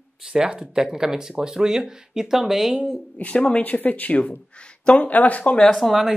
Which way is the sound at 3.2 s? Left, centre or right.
Left.